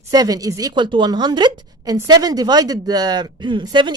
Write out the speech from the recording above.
7 is equal to 100 and 7 divided 7.